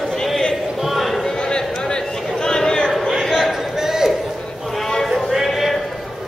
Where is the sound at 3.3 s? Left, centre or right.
Centre.